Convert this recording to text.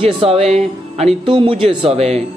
सवें आनी तूं मुजे सवें.